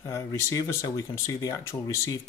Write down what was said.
receiver so we can see the actual receive